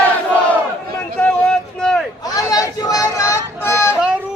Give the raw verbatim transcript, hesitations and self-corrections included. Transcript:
म्हणताय होत नाही. दारू.